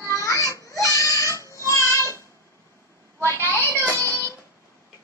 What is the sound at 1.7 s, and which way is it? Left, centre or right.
Child singing, left.